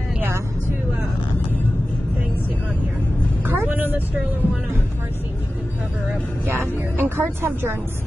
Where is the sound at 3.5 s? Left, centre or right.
Right.